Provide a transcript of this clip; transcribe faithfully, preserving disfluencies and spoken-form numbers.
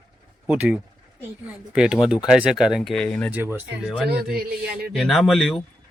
શું થયું? પેટમાં દુખાય છે, કારણ કે એને જે વસ્તુ લેવાની હતી એ ના મળ્યું.